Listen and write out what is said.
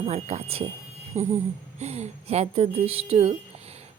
আমার কাছে। এত দুষ্টু।